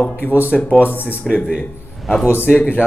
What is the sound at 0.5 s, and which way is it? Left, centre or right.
Speech, left.